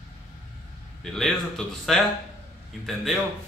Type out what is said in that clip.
Beleza? Tudo certo? Entendeu?